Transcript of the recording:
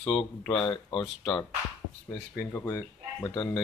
सोक, dry और start. इसमें spin का कोई बटन नहीं।